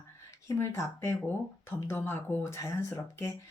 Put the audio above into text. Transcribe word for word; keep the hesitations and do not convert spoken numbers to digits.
힘을 다 빼고 덤덤하고 자연스럽게.